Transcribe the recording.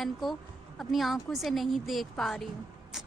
को अपनी आंखों से नहीं देख पा रही हूँ।